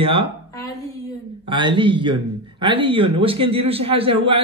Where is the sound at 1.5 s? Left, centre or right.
Centre.